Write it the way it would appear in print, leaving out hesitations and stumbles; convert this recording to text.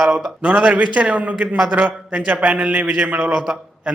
आला होता. 2020च्या निवडणुकीत मात्र त्यांच्या पॅनलने विजय मिळवला होता.